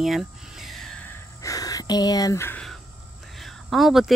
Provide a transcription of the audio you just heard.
And oh, but